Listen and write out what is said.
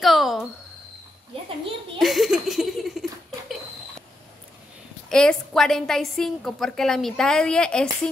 Ya esta mierda. Es 45 porque la mitad de 10 es 5.